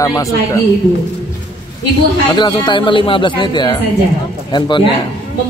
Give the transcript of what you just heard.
Masukkan. Lagi, Ibu. Ibu Nanti langsung timer 15 menit ya. Saja. Handphonenya. Ya.